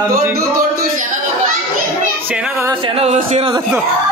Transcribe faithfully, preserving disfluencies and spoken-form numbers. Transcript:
शेणा जाता, शेणा जाता, शेणा जाता.